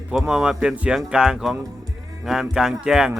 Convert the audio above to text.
ผมเอามาเป็นเสียงกลางของ งานกลางแจ้ง